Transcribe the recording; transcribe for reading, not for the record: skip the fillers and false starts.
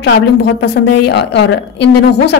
Travelling बहुत पसंद है और इन दिनों हो सकता।